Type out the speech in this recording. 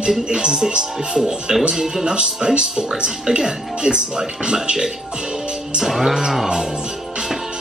Didn't exist before. There wasn't even enough space for it. Again, it's like magic. Wow.